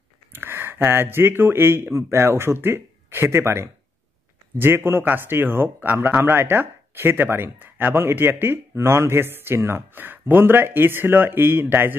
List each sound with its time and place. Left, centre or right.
0.3 s speech: right